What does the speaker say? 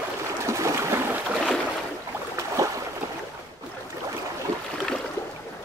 (no speech)